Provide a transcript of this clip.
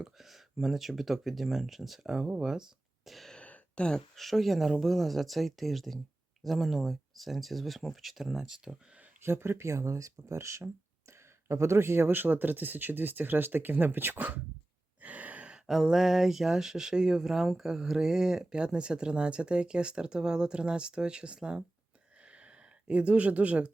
У мене чобіток від Dimensions, а у вас? Так, що я наробила за цей тиждень? За минулий, в сенсі, з 8 по 14. Я прип'ялилась, по-перше. А по-друге, я вишила 3200 хрестиків на бичку. Але я ще шию в рамках гри "П'ятниця 13", яке стартувало 13 числа. І дуже-дуже.